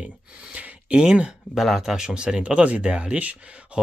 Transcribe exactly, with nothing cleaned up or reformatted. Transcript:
Én belátásom szerint az az ideális, ha